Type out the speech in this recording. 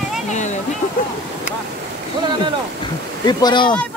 Y pero.